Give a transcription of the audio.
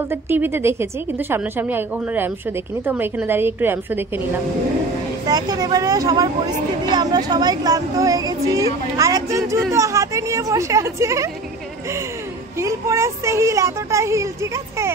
বলতে টিভিতে দেখেছি, কিন্তু সামনাসামনি আগে কখনো র্যাম্প শো দেখিনি। তো আমরা এখানে দাঁড়িয়ে একটু র্যাম্প শো দেখে নিলাম। দেখেন এবারে সবার পরিস্থিতি, আমরা সবাই ক্লান্ত হয়ে গেছি। আর একজন জুতো হাতে নিয়ে বসে আছে, হিল পরে এসছে, হিল, এতটা হিল, ঠিক আছে।